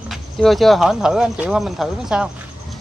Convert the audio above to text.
Chưa, hỏi anh thử, anh chịu không mình thử mới sao.